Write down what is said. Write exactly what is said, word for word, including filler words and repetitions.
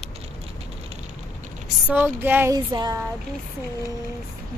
So guys, uh, this is.